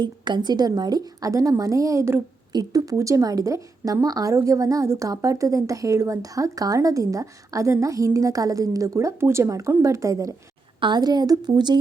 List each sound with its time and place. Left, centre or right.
0.0 s a woman's voice: right
2.5 s a woman's voice: right
10.8 s a woman's voice: right